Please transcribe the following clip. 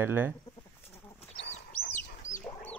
L.